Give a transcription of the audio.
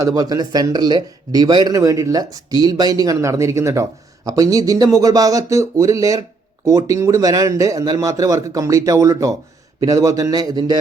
അതുപോലെ തന്നെ സെൻറ്ററിൽ ഡിവൈഡറിന് വേണ്ടിയിട്ടുള്ള സ്റ്റീൽ ബൈൻഡിങ് ആണ് നടന്നിരിക്കുന്നത് കേട്ടോ. അപ്പോൾ ഇനി ഇതിന്റെ മുകൾ ഭാഗത്ത് ഒരു ലെയർ കോട്ടിംഗ് കൂടി വരാനുണ്ട്, എന്നാൽ മാത്രമേ വർക്ക് കംപ്ലീറ്റ് ആവുള്ളൂ കേട്ടോ. പിന്നെ അതുപോലെ തന്നെ ഇതിന്റെ